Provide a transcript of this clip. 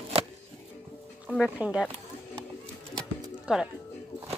I'm ripping it. Got it.